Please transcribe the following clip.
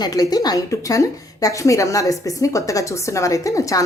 నట్లయితే నా YouTube channel Lakshmi Ramana రెసిపీస్ని కొత్తగా చూస్తున్న వారైతే నా ఛానల్.